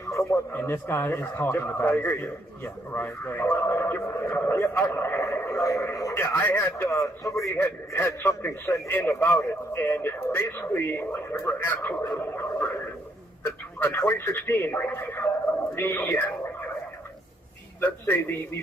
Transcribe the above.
And this guy is talking about it. I agree. Yeah, right. Go ahead. Yeah, I had somebody had something sent in about it, and basically in 2016, let's say the